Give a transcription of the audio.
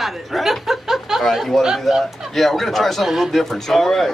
All right, you want to do that? Yeah, we're going to try something a little different. So All right.